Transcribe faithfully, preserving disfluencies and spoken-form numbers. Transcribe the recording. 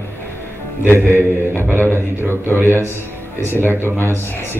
Desde las palabras introductorias, es el acto más